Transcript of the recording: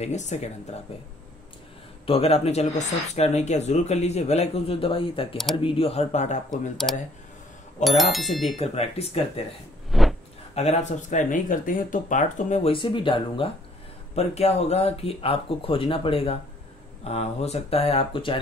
Second अंतरा पे। तो अगर आपने चैनल को सब्सक्राइब नहीं किया जरूर कर लीजिए, बेल आइकन जरूर दबाइए ताकि हर वीडियो हर पार्ट आपको मिलता रहे और आप उसे देखकर प्रैक्टिस करते रहें। अगर आप सब्सक्राइब नहीं करते हैं तो पार्ट तो मैं वैसे भी डालूंगा, पर क्या होगा कि आपको खोजना पड़ेगा। हो सकता है आपको चैनल।